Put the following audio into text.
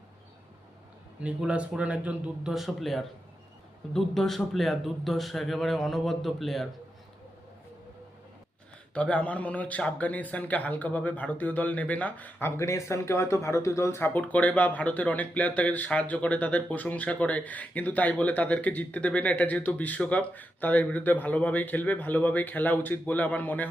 Nicholas Pooran একজন দুর্ধর্ষ player, দুর্ধর্ষ প্লেয়ার, দুর্ধর্ষ, একেবারে অনবদ্য প্লেয়ার। তবে আমার মনে হচ্ছে আফগানিস্তানকে হালকাভাবে ভারতীয় দল নেবে না। আফগানিস্তানকে হয়তো ভারতীয় দল সাপোর্ট করে বা ভারতের অনেক প্লেয়ার তাকে সাহায্য করে, তাদের প্রশংসা করে, কিন্তু তাই বলে তাদেরকে জিততে দেবে না। এটা যেহেতু বিশ্বকাপ, তাদের বিরুদ্ধে ভালোভাবেই খেলবে, ভালোভাবেই খেলা উচিত বলে আমার মনে হয়।